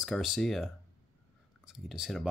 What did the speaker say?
Garcia. Looks like he just hit a